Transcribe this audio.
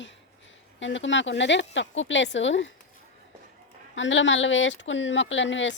ఎందుకు మాకు ఉన్నదే తక్కువ ప్లేసు, అందులో మళ్ళీ వేస్ట్ మొక్కలన్నీ.